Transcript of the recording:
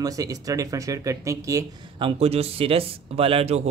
इसे इस तरह डिफ्रेंशिएट करते हैं कि हमको जो सिरस वाला जो।